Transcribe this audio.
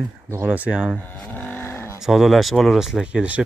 Xudo xolasa, ya'ni savdolashib olaverasizlar, kelishib.